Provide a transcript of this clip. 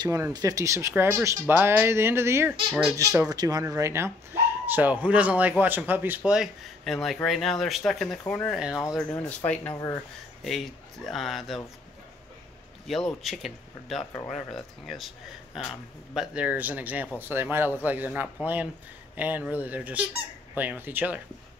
250 subscribers by the end of the year. We're at just over 200 right now. So who doesn't like watching puppies play? And like right now they're stuck in the corner and all they're doing is fighting over the yellow chicken or duck or whatever that thing is. But there's an example. So they might look like they're not playing, and really they're just playing with each other.